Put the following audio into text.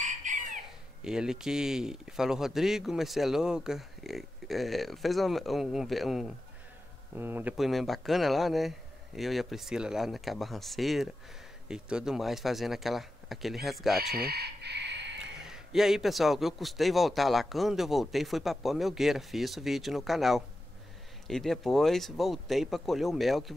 Ele que falou: Rodrigo, mas você é louca. Fez um depoimento bacana lá, né? Eu e a Priscila lá naquela barranceira e tudo mais, fazendo aquele resgate, né? E aí, pessoal, eu custei voltar lá. Quando eu voltei, foi pra pôr melgueira. Fiz o vídeo no canal. E depois voltei para colher o mel que